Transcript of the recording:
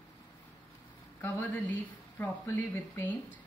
Cover the leaf properly with paint.